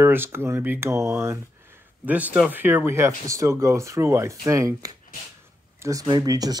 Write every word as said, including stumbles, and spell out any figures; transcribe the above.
Is going to be gone. This stuff here we have to still go through, I think. This may be just